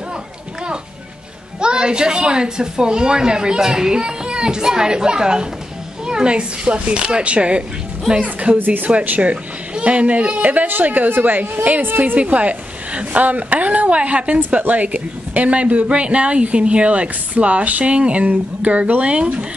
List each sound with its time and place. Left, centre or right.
1.6 s a woman's voice: right
8.5 s a woman's voice: right
9.2 s a woman's voice: right
12.2 s speech: right